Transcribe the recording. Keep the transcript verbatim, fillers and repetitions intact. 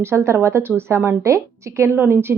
నిమిషాల తర్వాత చూసామంటే చికెన్లో నుంచి.